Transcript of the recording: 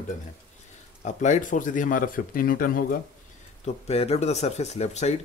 Newton है। Applied force यदि हमारा 15 न्यूटन होगा तो parallel to the surface left side।